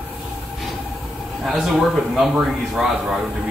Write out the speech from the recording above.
How does it work with numbering these rods, Roger? Do we